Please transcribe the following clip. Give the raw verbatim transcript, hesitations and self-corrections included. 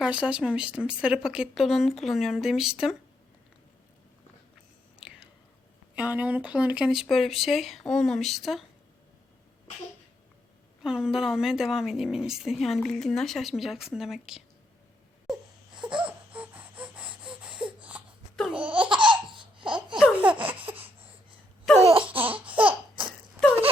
Karşılaşmamıştım. Sarı paketli olanı kullanıyorum demiştim. Yani onu kullanırken hiç böyle bir şey olmamıştı. Ben ondan almaya devam edeyim en iyisi. Yani bildiğinden şaşmayacaksın demek ki.